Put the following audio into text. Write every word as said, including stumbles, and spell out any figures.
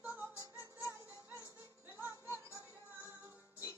Todo depende, ay, depende de la carga virada. Y